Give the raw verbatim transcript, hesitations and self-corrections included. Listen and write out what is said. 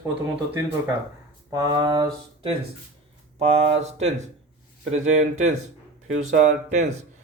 প্রথমত তিন প্রকার: past tense, past tense, present tense, future tense.